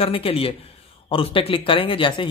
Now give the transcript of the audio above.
करने के लिए, और उस पर क्लिक करेंगे जैसे ही।